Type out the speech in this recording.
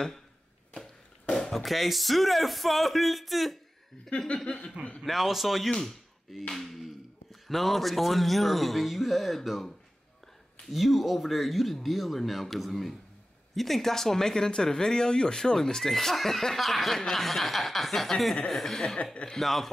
Okay, pseudo fold. Now it's on you. Hey. Now it's on you. Everything you had though. You over there, you the dealer now because of me. You think that's gonna make it into the video? You are surely mistaken. No, I'm